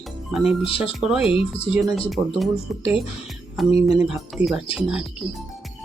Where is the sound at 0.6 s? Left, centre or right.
Centre.